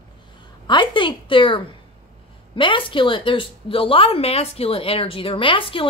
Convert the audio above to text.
I think they're masculine. There's a lot of masculine energy. They're masculine.